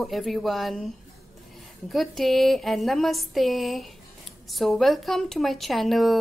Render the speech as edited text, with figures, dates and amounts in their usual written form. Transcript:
Everyone, good day and namaste. So welcome to my channel.